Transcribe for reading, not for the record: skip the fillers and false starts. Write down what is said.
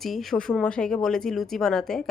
শ্বশুরমশাইকে বলেছি লুচি বানাতে।